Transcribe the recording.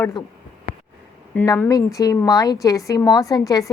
నమ్మించి మాయ చేసి మోసం చేసి.